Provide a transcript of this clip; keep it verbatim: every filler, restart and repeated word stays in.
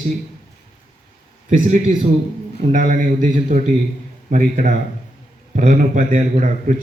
Facilities ఉండాలనే ఉద్దేశంతో మరి ఇక్కడ ప్రధానోపాధ్యాయులు కూడా కృషి.